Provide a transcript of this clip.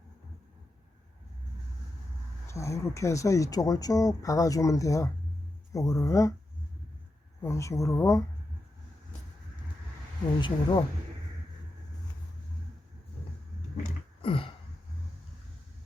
자, 이렇게 해서 이쪽을 쭉 박아주면 돼요. 요거를 이런 식으로, 이런 식으로.